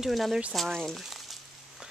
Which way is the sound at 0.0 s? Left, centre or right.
Centre.